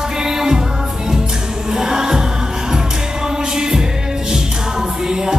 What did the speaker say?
Alguém uma aventura. Pra que vamos viver desconfiar?